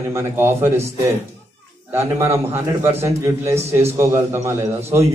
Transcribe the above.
మనకు ఆఫర్ ఇస్తే దాన్ని మనం 100% యూటిలైజ్ చేసుకోగలుగుతామా లేదా? సో.